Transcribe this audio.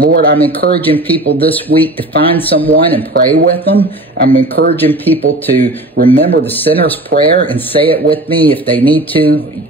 Lord, I'm encouraging people this week to find someone and pray with them. I'm encouraging people to remember the sinner's prayer and say it with me if they need to.